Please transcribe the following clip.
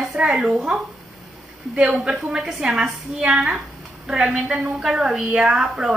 Muestra de lujo de un perfume que se llama Siana. Realmente nunca lo había probado.